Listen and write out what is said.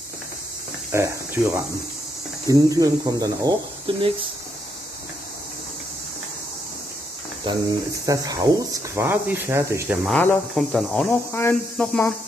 Türrahmen. Innentüren kommen dann auch demnächst. Dann ist das Haus quasi fertig. Der Maler kommt dann auch noch rein, nochmal.